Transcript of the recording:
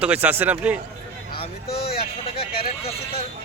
তো চাচ্ছেন আপনি? আমি তো 100 টাকা ক্যারেট চাচ্ছি, তার।